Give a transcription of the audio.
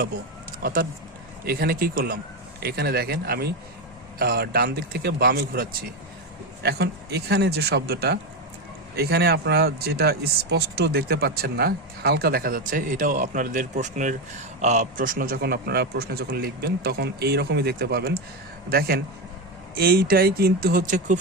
অর্থাৎ এখানে কি করলাম, এখানে দেখেন আমি ডান দিক থেকে বামে ঘোরাচ্ছি। এখন এখানে যে শব্দটা, এখানে আপনারা যেটা স্পষ্ট দেখতে পাচ্ছেন না, হালকা দেখা যাচ্ছে, এটাও আপনাদের প্রশ্ন যখন আপনারা প্রশ্ন যখন লিখবেন তখন এইরকমই দেখতে পাবেন। দেখেন এইটাই কিন্তু হচ্ছে খুব।